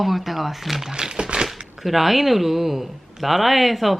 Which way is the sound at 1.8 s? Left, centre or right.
Centre.